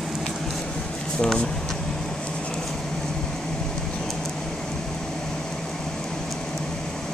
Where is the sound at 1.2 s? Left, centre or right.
Centre.